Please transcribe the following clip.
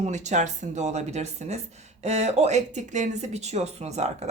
İçerisinde olabilirsiniz. O ektiklerinizi biçiyorsunuz arkadaşlar.